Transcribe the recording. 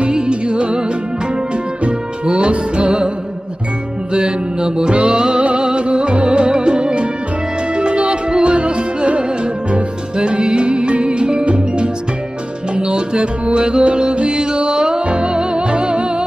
Cosa de enamorado, no puedo ser feliz, no te puedo olvidar.